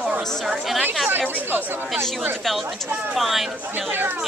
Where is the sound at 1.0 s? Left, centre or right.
Right.